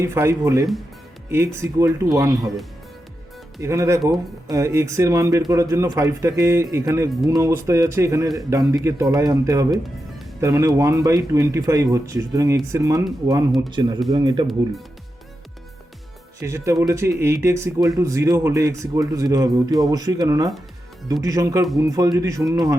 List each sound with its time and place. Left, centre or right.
0.0 s speech: centre
3.6 s speech: centre
16.4 s speech: centre